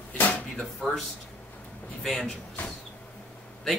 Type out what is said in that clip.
is to be the first evangelist. They